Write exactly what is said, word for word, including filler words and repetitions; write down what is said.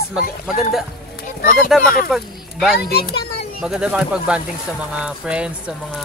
Mag- maganda maganda makipag-bonding. Maganda makipag-bonding sa mga friends, sa mga.